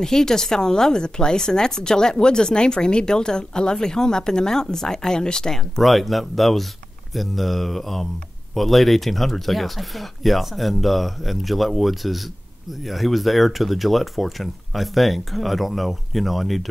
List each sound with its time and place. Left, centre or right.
0.0 s speech: centre
5.8 s speech: centre